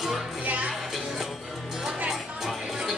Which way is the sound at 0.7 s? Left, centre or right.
Centre.